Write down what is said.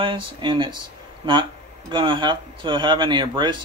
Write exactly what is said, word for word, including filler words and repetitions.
And it's not gonna have to have any abrasive.